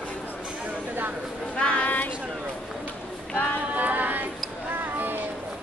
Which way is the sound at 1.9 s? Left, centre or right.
Left.